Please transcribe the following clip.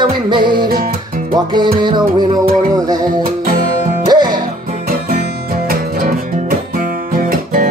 We made it, walking in a winter wonderland. Yeah!